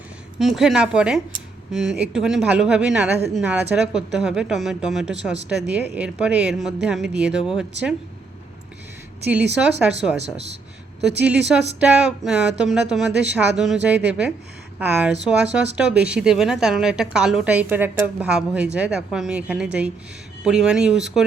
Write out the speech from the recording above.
মুখে না পড়ে। একটুখানি ভালোভাবেই নাড়াচাড়া করতে হবে টমেটো সসটা দিয়ে। এরপরে এর মধ্যে আমি দিয়ে দেবো হচ্ছে চিলি সস আর সোয়া সস। তো চিলি সসটা তোমরা তোমাদের স্বাদ অনুযায়ী দেবে, আর সোয়া সসটাও বেশি দেবে না, তার একটা কালো টাইপের একটা ভাব হয়ে যায়। দেখো আমি এখানে যেই পরিমাণে ইউজ করে।